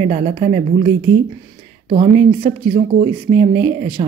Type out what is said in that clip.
डाला था, मैं भूल गई थी। तो हमने इन सब चीज़ों को इसमें हमने।